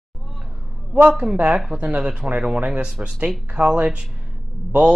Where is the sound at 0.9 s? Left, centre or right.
Right.